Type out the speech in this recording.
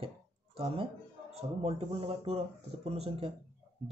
ତ ଆମେ ସବୁ ମଲ୍ଟିପୁଲ୍ ନେବା 2ର, ତ ପୂର୍ଣ୍ଣ ସଂଖ୍ୟା।